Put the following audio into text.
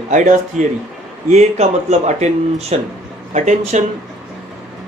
आइडास theory, ये का मतलब अटेंशन। अटेंशन।